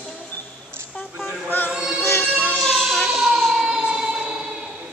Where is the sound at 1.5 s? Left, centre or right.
Left.